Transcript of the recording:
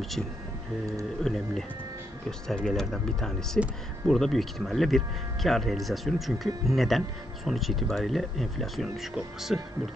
İçin önemli göstergelerden bir tanesi. Burada büyük ihtimalle bir kar realizasyonu. Çünkü neden? Sonuç itibariyle enflasyonun düşük olması burada.